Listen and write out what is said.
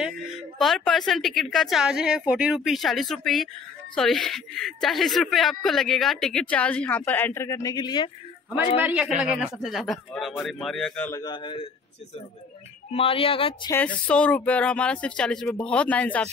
पर person ticket का charge है 40 रुपीज़, 40 रुपये, सॉरी 40 रुपये आपको लगेगा टिकट चार्ज यहाँ पर एंटर करने के लिए। हमारी मारिया का लगेगा सबसे ज्यादा। और हमारी मारिया का लगा है 600 रुपये। मारिया का 600 रुपये और हमारा सिर्फ 40 रुपये। बहुत नाइंसाफी।